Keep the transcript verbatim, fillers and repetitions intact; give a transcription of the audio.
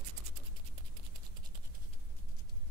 (no speech)